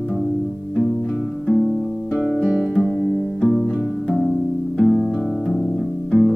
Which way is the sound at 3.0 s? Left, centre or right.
Centre.